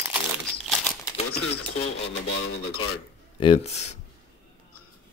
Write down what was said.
Yes. What's his quote on the bottom of the card? It's.